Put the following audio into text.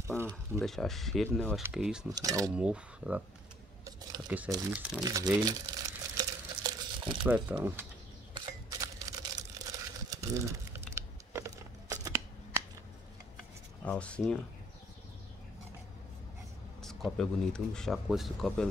Pra não deixar cheiro, né? Eu acho que é isso, não sei lá, o mofo, sei lá pra que serve isso, mas veio, né? Completão. Beleza? Alcinha. Esse copo é bonito, um chacô, esse copo é